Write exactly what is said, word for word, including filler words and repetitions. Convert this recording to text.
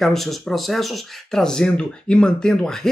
Os seus processos, trazendo e mantendo a